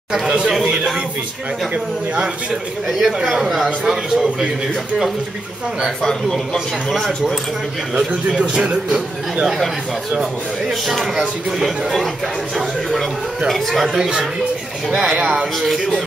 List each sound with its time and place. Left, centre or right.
2.9 s a man's voice: centre
8.4 s a man's voice: right
13.5 s speech: centre
13.9 s a man's voice: centre